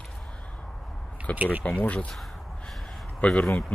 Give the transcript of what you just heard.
Который поможет повернуть.